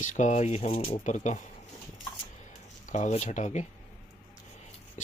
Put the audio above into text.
इसका ये हम ऊपर का कागज़ हटा के।